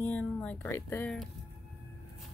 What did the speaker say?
Like right there.